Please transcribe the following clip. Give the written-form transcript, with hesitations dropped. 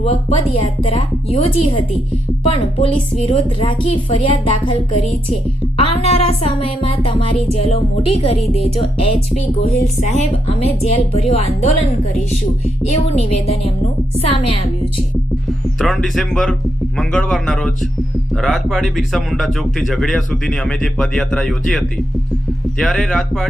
પદયાત્રા યોજી હતી, પણ પોલીસ વિરોધ રાખી ફરિયાદ દાખલ કરી છે. આવનારા સમયમાં તમારી જેલો મોટી કરી દેજો એચપી ગોહિલ સાહેબ, અમે જેલ ભર્યો આંદોલન કરીશું, એવું નિવેદન એમનું સામે આવ્યું છે. 3 ડિસેમ્બર મંગળવારના રોજ રાજપારડી બિરસા મુંડા ચોકથી ઝઘડિયા સુધીની અમે જે પદયાત્રા યોજી હતી, ત્યારે રાજપારડી.